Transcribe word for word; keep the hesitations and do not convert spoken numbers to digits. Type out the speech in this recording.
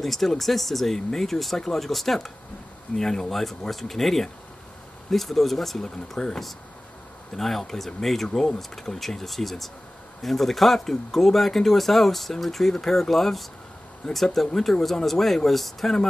Still exists is a major psychological step in the annual life of Western Canadian, at least for those of us who live in the prairies. Denial plays a major role in this particular change of seasons. And for the cop to go back into his house and retrieve a pair of gloves and accept that winter was on his way was tantamount.